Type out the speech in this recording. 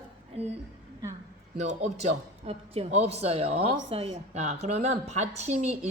No, 없죠. 없죠. 없어요. 없어요. 자, 그러면 받침이.